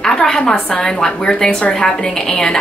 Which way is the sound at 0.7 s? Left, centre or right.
Centre.